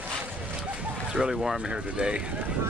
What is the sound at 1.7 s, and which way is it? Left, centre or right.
Speech, centre.